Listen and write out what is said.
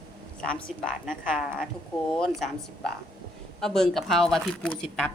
30 บาทนะคะ ทุกคน30 บาท มาเบิ่งกะเพราว่าพี่ปูสิตัก